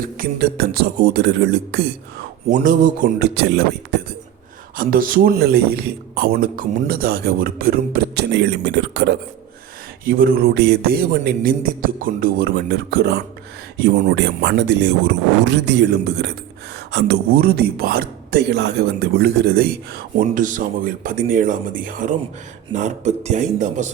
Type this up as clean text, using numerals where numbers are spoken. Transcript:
நிற்கின்ற தன் சகோதரர்களுக்கு உணவு கொண்டு செல்ல வைத்தது. அந்த சூழ்நிலையில் அவனுக்கு முன்னதாக ஒரு பெரும் பிரச்சனை எழும்பி நிற்கிறது. இவர்களுடைய தேவனை நிந்தித்து கொண்டு ஒருவன் நிற்கிறான். இவனுடைய மனதிலே ஒரு உறுதி எழும்புகிறது. அந்த உறுதி வார்த்தைகளாக வந்து விழுகிறதை 1 சாமுவேல் 17ஆம் அதிகாரம் 45ஆம்.